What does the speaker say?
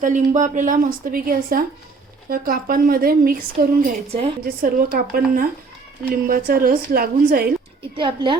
तर लिंबू आपल्याला मस्तपैकी असा या कापांमध्ये मिक्स करून घ्यायचा आहे, म्हणजे सर्व कापांना लिंबाचा रस लागून जाईल. इथे आपल्या.